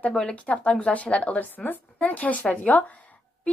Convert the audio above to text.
Böyle kitaptan güzel şeyler alırsınız. Yani keşfediyor.